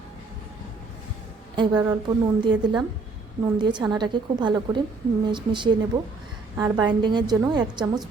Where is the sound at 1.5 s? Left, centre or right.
Centre.